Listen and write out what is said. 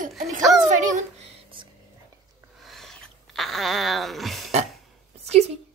And he comes for anyone. Excuse me.